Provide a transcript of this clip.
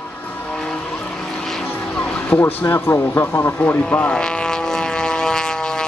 Four snap rolls up on a 45.